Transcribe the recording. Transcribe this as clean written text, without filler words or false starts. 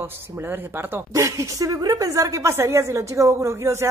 Simuladores de parto. Se me ocurrió pensar qué pasaría si los chicos de Boku no Hero se